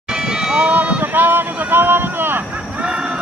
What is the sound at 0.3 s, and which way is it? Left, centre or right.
Run, centre.